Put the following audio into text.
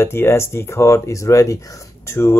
The SD card is ready to